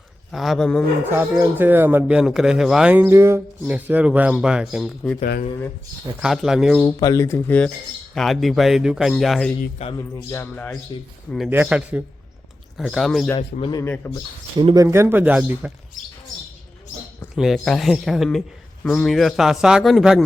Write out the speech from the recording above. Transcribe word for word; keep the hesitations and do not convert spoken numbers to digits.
હા ભાઈ, મમ્મીને ચા પીવાનું છે. અમારી બેન કરે છે વાહિંદ ને શેરુભાઈ આમ ભાઈ, કેમ કે કૂતરાને ને ખાટલાને એવું ઉપાડ લીધું છે. આદિભાઈ દુકાન જાય, એ કામે નહીં જાય, હમણાં આવશે, તમને દેખાડશું. આ કામે જાય છે, મને નહીં ખબર. મીનુબેન કેમ પર જાય આદિભાઈ? એટલે કાંઈ કાંઈ નહીં. મમ્મી તો સા સા કોની ભાગ?